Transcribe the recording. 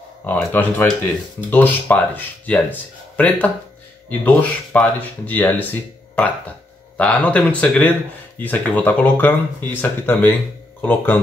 Ó, então a gente vai ter dois pares de hélice preta e dois pares de hélice prata, tá? Não tem muito segredo, isso aqui eu vou estar colocando e isso aqui também colocando.